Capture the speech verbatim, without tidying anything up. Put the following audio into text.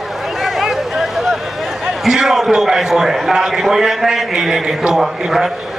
Zero और दो का स्कोर है। लाल के कोई अंक नहीं, नीले के दो अंक की बढ़त।